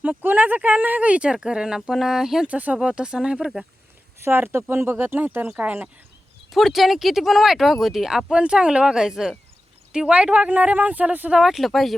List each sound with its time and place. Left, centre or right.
0.0 s speech: right
1.3 s speech: right
2.5 s speech: right
2.7 s speech: right
4.2 s speech: right
4.7 s speech: right
5.5 s speech: right
6.5 s speech: centre
8.3 s speech: right
9.9 s speech: right
11.3 s speech: centre